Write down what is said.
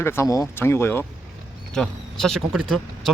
703호 장유고요. 자, 샤시 콘크리트.